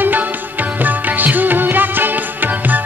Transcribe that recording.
সুর আছে।